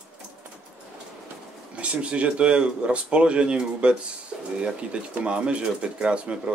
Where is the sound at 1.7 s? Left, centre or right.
Right.